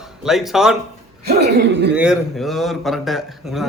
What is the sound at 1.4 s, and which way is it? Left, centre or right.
Speech, right.